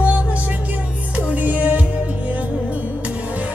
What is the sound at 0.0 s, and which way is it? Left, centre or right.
Music, right.